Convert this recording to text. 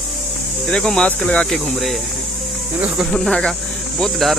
ये देखो मास्क लगा के घूम रहे हैं, इनको कोरोना का बहुत डर।